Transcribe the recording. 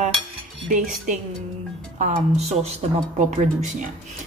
basting sauce na mapoproduce niya.